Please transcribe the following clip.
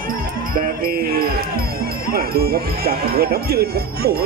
แดงนี่ ดูครับจากอำเภอน้ำยืนครับโอ้โห